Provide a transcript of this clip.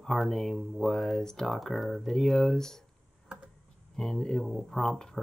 Our name was Docker Videos, and it will prompt for